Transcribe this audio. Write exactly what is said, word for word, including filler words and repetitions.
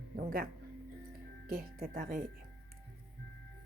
Nunggak. Okey, kita tarik.